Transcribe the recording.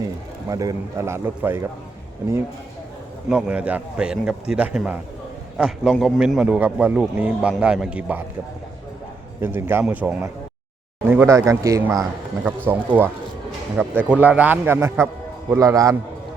นี่มาเดินตลาดรถไฟครับ อันนี้ นอกเหนือจากแผนครับที่ได้มา อ่ะลองคอมเมนต์มาดูครับว่ารูปนี้บังได้มากี่บาทครับ เป็นสินค้ามือสองนะ นี่ก็ได้กางเกงมานะครับสองตัว นะครับ แต่คนละร้านกันนะครับ คนละร้าน